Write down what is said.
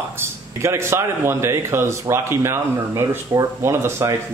We got excited one day because Rocky Mountain or Motorsport, one of the sites,